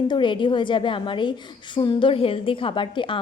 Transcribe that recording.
কিন্তু রেডি হয়ে যাবে আমার এই সুন্দর হেলদি খাবারটি।